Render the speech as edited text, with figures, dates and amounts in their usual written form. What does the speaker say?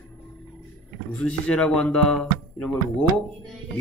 무슨 시제라고 한다? 이런 걸 보고.